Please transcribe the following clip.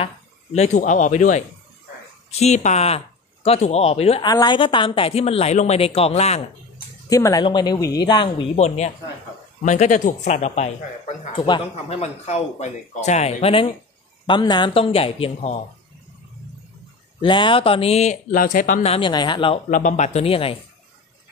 เลยถูกเอาออกไปด้วย ขี้ปลาก็ถูกเอาออกไปด้วย อะไรก็ตามแต่ที่มันไหลลงไปในกองล่าง ที่มันไหลลงไปในหวีล่างหวีบนเนี่ย ใช่ครับ มันก็จะถูกฟลัดออกไป ใช่ปัญหา ถูกป่ะ คือต้องทำให้มันเข้าไปในกอง ใช่ เพราะฉะนั้นปั๊มน้ำต้องใหญ่เพียงพอ แล้วตอนนี้เราใช้ปั๊มน้ำยังไงฮะ เราบำบัดตัวนี้ยังไง?